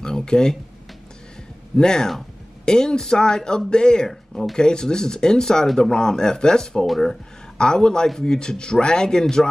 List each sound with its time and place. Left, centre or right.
0.0 s speech: centre
1.8 s speech: centre